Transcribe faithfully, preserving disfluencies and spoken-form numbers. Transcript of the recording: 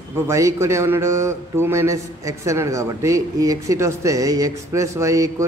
ఇప్పుడు why equal ఏమన్నాడు? Two minus X అన్నాడు కాబట్టి ఈ ఎక్స్ ఇటు వస్తే X plus y equal.